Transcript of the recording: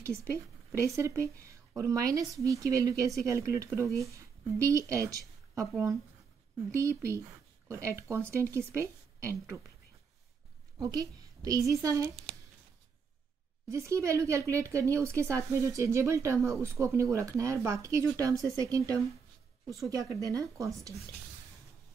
किस पे? प्रेशर पे। और माइनस we की वैल्यू कैसे कैलकुलेट करोगे? dH upon dP और एट कांस्टेंट किस पे? एंट्रोपी पे। ओके, तो इजी सा है। जिसकी वैल्यू कैलकुलेट करनी है उसके साथ में जो चेंजेबल टर्म है उसको अपने को रखना है और बाकी की जो टर्म्स है सेकेंड टर्म उसको क्या कर देना है? कांस्टेंट।